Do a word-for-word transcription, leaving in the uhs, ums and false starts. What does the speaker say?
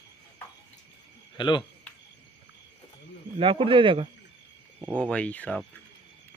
Hello. लाकूड देऊ द्या का? ओ भाई साहब.